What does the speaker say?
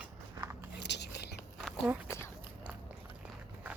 Önce gidelim. Korkuyorum.